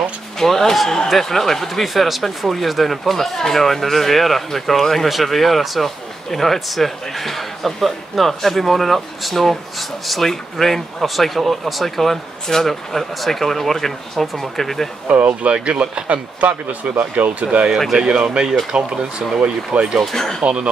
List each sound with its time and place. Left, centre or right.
0.4 s a man's voice: centre
15.0 s speech: right
17.1 s speech: right
17.9 s speech: centre
20.0 s speech: centre
20.4 s speech: right